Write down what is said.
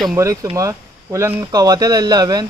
100 सुमार. वयल्यान कवाथे लायिल्ले हांवें.